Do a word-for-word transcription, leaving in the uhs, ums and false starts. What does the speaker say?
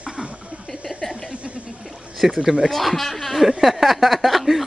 She looks like a Mexican.